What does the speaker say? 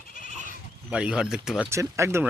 বাড়িঘর দেখতে পাচ্ছেন একদম।